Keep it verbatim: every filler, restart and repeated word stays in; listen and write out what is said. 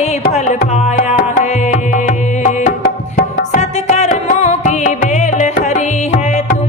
फल पाया है। सत्कर्मों की बेल हरी है तुम।